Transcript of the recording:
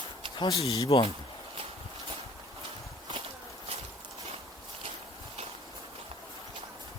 42번.